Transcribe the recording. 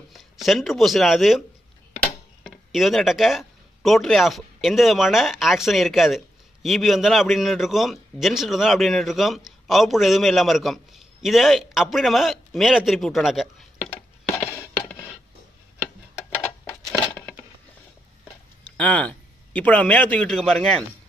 Centre position ஆனது இது வந்து நட்டாக்கா டோட்டலி ஆஃப், எந்த விதமான ஆக்ஷன் இருக்காது. இபி வந்தாலும் அப்படி நின்றுட்டு இருக்கும், ஜென்செட் வந்தாலும் அப்படி நின்றுட்டு இருக்கும், அவுட்புட் எதுவுமே இல்லாமல் இருக்கும். இதை அப்படி நம்ம மேலே திருப்பி விட்டோம்னாக்க இப்போ நம்ம மேலே தூக்கிட்டு இருக்கோம் பாருங்கள்.